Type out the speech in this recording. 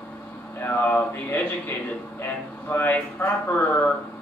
Be educated, and by proper